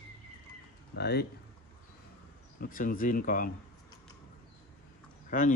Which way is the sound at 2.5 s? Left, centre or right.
Left.